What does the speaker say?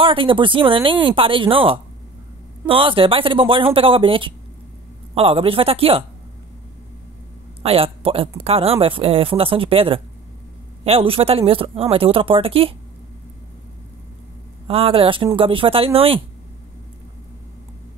Porta ainda por cima, né? Nem parede não, ó. Nossa, galera, basta ali bomborda, vamos pegar o gabinete. Olha lá, o gabinete vai estar aqui, ó. Aí, ó, caramba, é fundação de pedra. É, o luxo vai estar ali mesmo. Ah, mas tem outra porta aqui. Ah, galera, acho que o gabinete vai estar ali não, hein.